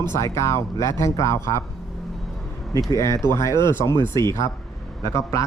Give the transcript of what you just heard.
สายกาวและแท่งกราวครับ นี่คือแอร์ตัว Haier 24,000ครับ แล้วก็ปลั๊ก